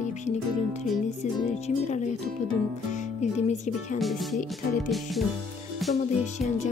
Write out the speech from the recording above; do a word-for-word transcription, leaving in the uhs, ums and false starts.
Yepyeni görüntülerini sizler için bir araya topladım. Bildiğimiz gibi kendisi İtalya'da yaşıyor. Roma'da yaşayan Can